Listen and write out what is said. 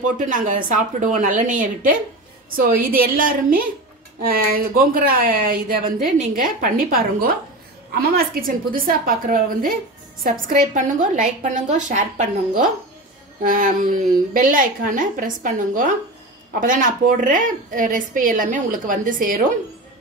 போட்டு நாங்கள் சாப்பிட்டுடுவோம் நல்லெண்ணெயை விட்டு. ஸோ இது எல்லாருமே கோங்குரா இதை வந்து நீங்கள் பண்ணி பாருங்க. அம்மம்மாஸ் கிச்சன் புதுசாக பார்க்குறவ வந்து சப்ஸ்கிரைப் பண்ணுங்க, லைக் பண்ணுங்க, ஷேர் பண்ணுங்க, பெல் ஐக்கானை ப்ரெஸ் பண்ணுங்க. அப்போ தான் நான் போடுற ரெசிபி எல்லாமே உங்களுக்கு வந்து சேரும்.